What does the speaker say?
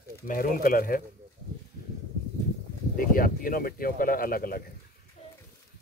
Maroon colour है। देखिए आप, तीनों मिट्टियों का कलर अलग अलग है।